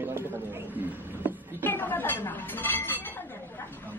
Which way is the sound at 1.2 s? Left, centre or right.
Right.